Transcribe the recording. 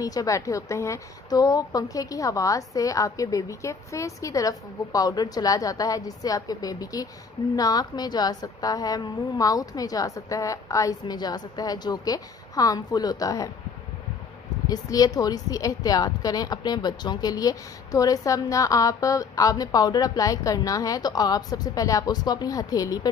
नीचे बैठे होते हैं तो पंखे की हवा से आपके बेबी के फेस की तरफ वो पाउडर चला जाता है, जिससे आपके बेबी की नाक में जा सकता है, मुंह माउथ में जा सकता है, आइज़ में जा सकता है, जो कि हार्मफुल होता है। इसलिए थोड़ी सी एहतियात करें अपने बच्चों के लिए। थोड़े सा ना आपने पाउडर अप्लाई करना है तो आप सबसे पहले आप उसको अपनी हथेली पे।